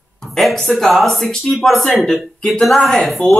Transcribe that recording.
X का 60% कितना है? 4।